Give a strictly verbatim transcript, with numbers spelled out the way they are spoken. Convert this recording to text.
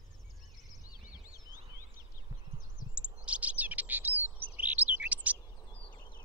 (no speech)